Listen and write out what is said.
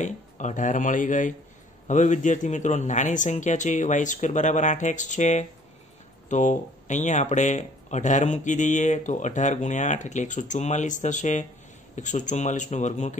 18 મળી ગઈ. હવે વિદ્યાર્થી મિત્રો, નાની સંખ્યા છે, વાય સ્ક્વેર બરાબર 8 એક્સ છે, તો અહીંયા આપણે 18 મૂકી દઈએ તો 18 ગુણ્યા 8 એટલે 144 થશે. 144નું વર્ગમૂળ.